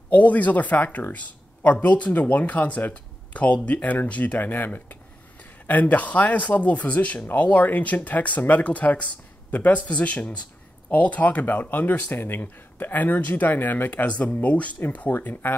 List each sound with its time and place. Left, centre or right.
0.1 s speech: left